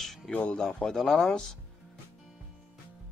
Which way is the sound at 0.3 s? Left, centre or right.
Centre.